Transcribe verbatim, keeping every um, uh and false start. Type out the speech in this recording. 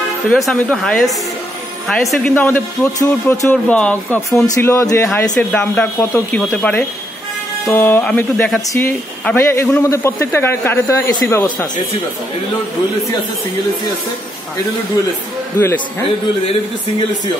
তো ভিউয়ার্স, আমি একটু হাইয়েস হাইয়েসের কিন্তু আমাদের প্রচুর প্রচুর ফোন ছিল যে হাইয়েসের দামটা কত কি হতে পারে, তো আমি একটু দেখাচ্ছি। আর ভাইয়া, এগুলোর মধ্যে প্রত্যেকটা কারে তো এসির ব্যবস্থা আছে? এসি আছে, এটা হলো ডুয়েল এসি আছে, সিঙ্গেল এসি আছে। এটা হলো dual AC. Dual AC, হ্যাঁ। এটা ডুয়েল এসি, এর ভিতরে সিঙ্গেল এসি।